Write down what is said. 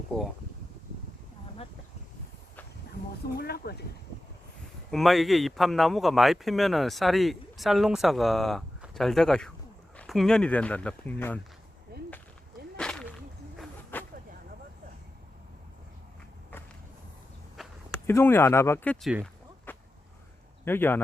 아, 맞다. 나 무슨 몰라고. 엄마, 이게 이팝나무가 많이 피면은 쌀 농사가 잘 돼가 풍년이 된단다, 풍년. 옛날에 이 동네 이거까지 안 와봤다. 이 동네 안 와봤겠지? 여기 안.